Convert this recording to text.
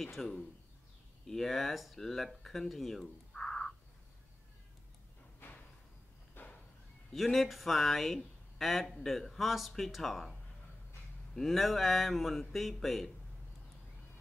2. Yes, let's continue. Unit 5 at the hospital. នៅឯមន្ទីរពេទ្យ។